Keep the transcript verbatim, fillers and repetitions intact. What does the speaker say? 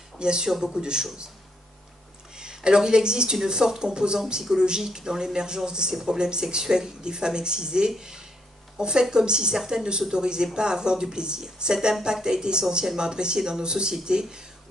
Bien sûr beaucoup de choses. Alors il existe une forte composante psychologique dans l'émergence de ces problèmes sexuels des femmes excisées, en fait comme si certaines ne s'autorisaient pas à avoir du plaisir. Cet impact a été essentiellement apprécié dans nos sociétés.